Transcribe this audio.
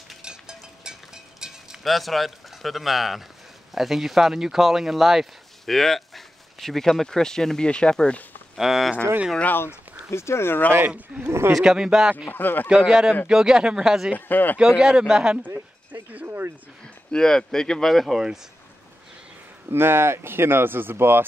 That's right, for the man. I think you found a new calling in life. Yeah. You should become a Christian and be a shepherd. He's turning around. He's turning around. Hey. He's coming back. Go get him. Go get him, Razzie. Go get him, man. Take his horns. Yeah, take him by the horns. Nah, he knows who's the boss.